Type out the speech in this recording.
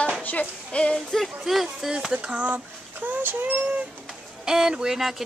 Closure is this is the calm closure. And we're not getting.